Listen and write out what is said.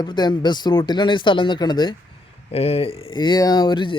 പ്രത്യേകം ബസ് റൂട്ടിലാണ് ഈ സ്ഥലം നിൽക്കുന്നത്. ഈ ഒരു